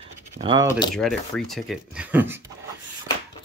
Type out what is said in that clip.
Oh, the dreaded free ticket.